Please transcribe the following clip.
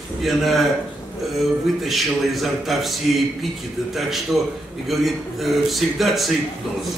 И она вытащила изо рта все эпитеты, так что, и говорит, всегда цейтнот.